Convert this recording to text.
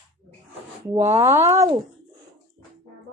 Wow!